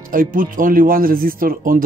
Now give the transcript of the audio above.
I put only one resistor on the